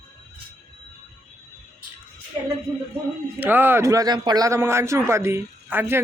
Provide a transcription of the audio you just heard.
हा, धुलाच्या पडला तर मग आणखी उपाधी आणखी.